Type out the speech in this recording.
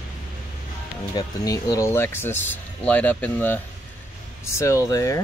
We got the neat little Lexus light up in the sill there.